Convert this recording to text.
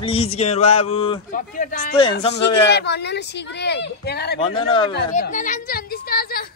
Please के मेरो बाबु, यस्तो ह्यान्डसम छ यार। भन्दैन सिगरेट। भन्दैन बाबु। भेट्न जान्छु भने त्यस्तो अझ।